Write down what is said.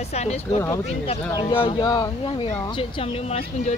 Biasane padha pinter to. Iya, iya, iya. Jek jam 15 punjul.